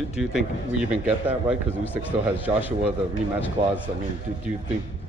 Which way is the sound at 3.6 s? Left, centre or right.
Right.